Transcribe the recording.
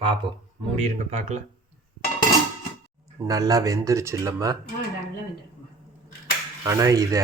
பார்ப்போம், மூடிருங்க பார்க்கலாம். நல்லா வெந்துருச்சு இல்லைம்மா? நல்லா வெந்திருக்குமா. ஆனால் இதை.